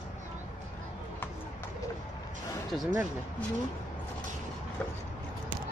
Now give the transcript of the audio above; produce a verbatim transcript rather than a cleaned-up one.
Что, замерзли? Ну.